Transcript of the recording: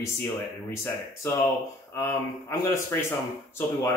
Reseal it and reset it. So I'm gonna spray some soapy water.